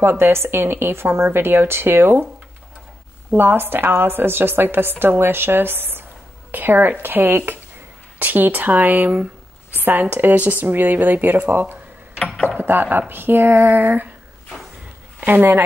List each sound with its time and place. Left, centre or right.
0.2 s a woman's voice: right
3.3 s a woman's voice: right
15.1 s speech: right